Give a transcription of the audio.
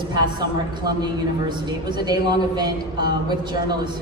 Past summer at Columbia University. It was a day-long event with journalists.